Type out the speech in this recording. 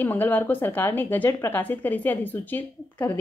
मंगलवार को सरकार ने गजट प्रकाशित कर इसे अधिसूचित कर दिया।